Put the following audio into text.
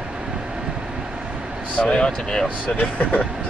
Tell me what to do. Sit.